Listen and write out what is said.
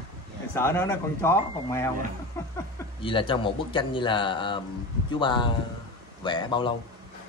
Sợ nó con chó con mèo. Vậy là trong một bức tranh như là chú ba vẽ bao lâu?